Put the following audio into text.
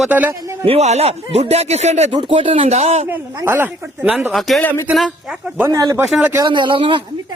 ಗೊತ್ತಲ್ಲ ನೀವು. ಅಲ್ಲ, ದುಡ್ಡು ಯಾಕೆ ಇಸ್ಕೊಂಡ್ರೆ? ದುಡ್ಡು ಕೊಟ್ರೆ ನಂದ ಅಲ್ಲ, ನಂದು ಕೇಳಿ ಅಮಿತಿನ. ಬನ್ನಿ ಅಲ್ಲಿ ಬಸ್ ಸ್ಟ್ಯಾಂಡ್ ಕೇಳೋಣ ಎಲ್ಲಾರು.